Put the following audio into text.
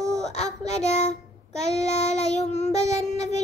أخلده. كلا لينبذن في.